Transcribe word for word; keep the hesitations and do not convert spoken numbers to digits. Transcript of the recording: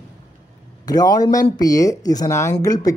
Grolman P A is an ankle.